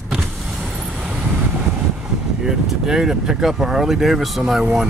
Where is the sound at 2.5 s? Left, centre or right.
Centre.